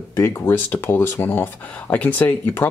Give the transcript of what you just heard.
Big risk to pull this one off. I can say you probably